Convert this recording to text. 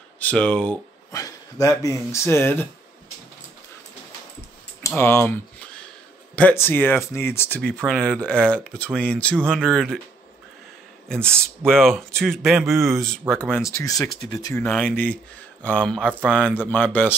So that being said, PETCF needs to be printed at between 200 and, well, Bambu's recommends 260 to 290. I find that my best